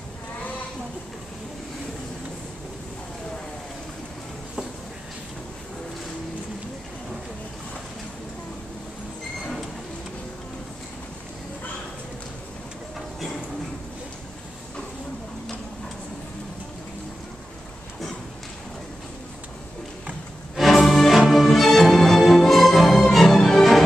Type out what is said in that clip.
(no speech)